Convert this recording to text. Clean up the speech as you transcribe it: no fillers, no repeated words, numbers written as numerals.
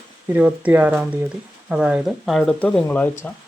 26-ാം തീയതി, അതായത് അടുത്ത തിങ്കളാഴ്ച.